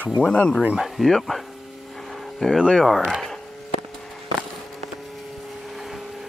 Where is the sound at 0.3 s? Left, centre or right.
Left.